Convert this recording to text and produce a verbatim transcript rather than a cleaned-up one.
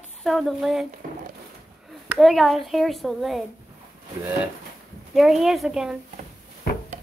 Show the lid. There, guys, here's the lid. Bleh. There he is again.